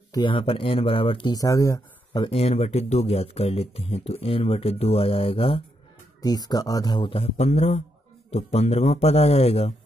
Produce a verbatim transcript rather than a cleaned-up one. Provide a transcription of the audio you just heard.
तो यहाँ पर एन बराबर तीस आ गया। अब एन बटे दो ज्ञात कर लेते हैं, तो एन बटे दो आ जाएगा, तीस का आधा होता है पंद्रह, तो पंद्रहवां पद आ जाएगा।